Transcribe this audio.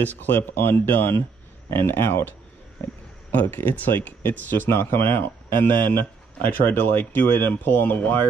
This clip undone and out. Look, it's like, it's just not coming out. And then I tried to like do it and pull on the wire.